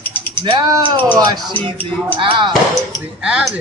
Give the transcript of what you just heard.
No, I see the attic.